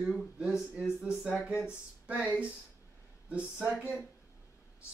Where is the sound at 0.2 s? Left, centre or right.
Centre.